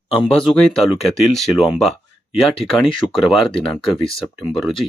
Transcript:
अंबाजोगाई तालुक्यातील सेलू आंबा या ठिकाणी शुक्रवार दिनांक 20 सप्टेंबर रोजी.